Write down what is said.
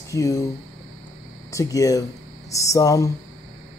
You to give some.